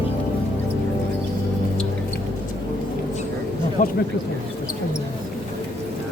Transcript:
No chodźmy tutaj.